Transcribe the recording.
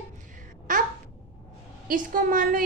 अब इसको मान लो।